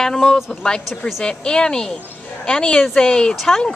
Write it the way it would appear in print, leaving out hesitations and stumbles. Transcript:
Animals would like to present Annie. Annie is a Italian.